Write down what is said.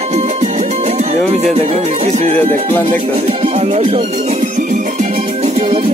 অফিসে দেখ, অফিস পিছনে দেখ, প্ল্যান দেখতেছি।